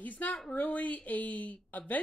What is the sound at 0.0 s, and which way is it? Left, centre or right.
A woman's voice, left.